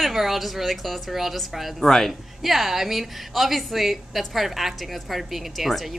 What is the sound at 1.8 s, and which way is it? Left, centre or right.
Speech, centre.